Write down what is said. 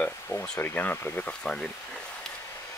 Полностью оригинальный пробег автомобиля.